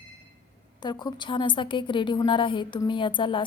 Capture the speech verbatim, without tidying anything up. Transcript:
तर खूप छान असा केक रेडी होणार आहे. तुम्ही याचा लास्ट.